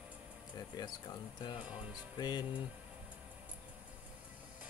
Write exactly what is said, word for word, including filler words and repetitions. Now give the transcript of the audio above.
F P S counter on screen.